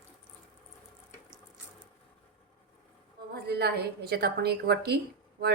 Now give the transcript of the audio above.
भाजलेला आहे. याच्यात आपण एक वाटी.